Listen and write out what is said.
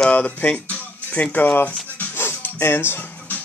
The pink ends.